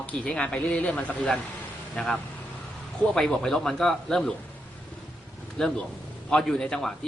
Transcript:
ขี่ใช้งานไปเรื่อยๆมันสะเทือนนะครับ ขั้วไฟบวกไฟลบมันก็เริ่มหลวม เริ่มหลวมพออยู่ในจังหวะที่